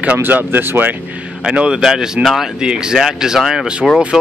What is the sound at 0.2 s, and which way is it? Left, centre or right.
Speech, right.